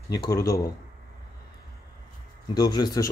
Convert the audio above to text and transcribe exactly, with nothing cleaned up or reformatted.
nie korodował. Dobrze jest też.